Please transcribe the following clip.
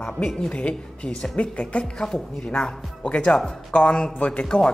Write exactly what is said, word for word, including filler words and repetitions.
Mà bị như thế thì sẽ biết cái cách khắc phục như thế nào, ok chưa? Còn với cái câu hỏi.